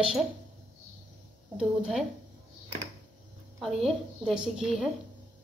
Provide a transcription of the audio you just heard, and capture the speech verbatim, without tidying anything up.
है, दूध है और ये देसी घी है।